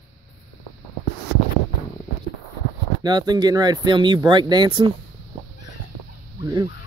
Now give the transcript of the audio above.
Nothing, getting ready to film you breakdancing.